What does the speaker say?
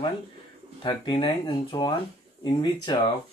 39 and so on, in which of